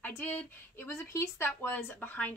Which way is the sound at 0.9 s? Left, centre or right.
Left.